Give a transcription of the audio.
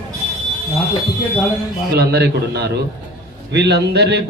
నాకు టికెట్ రాలేదని అందరూ ఇక్కడ ఉన్నారు. వీళ్ళందరినీ.